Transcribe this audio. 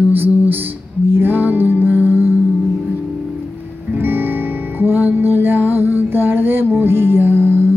Los dos mirando el mar, cuando la tarde moría.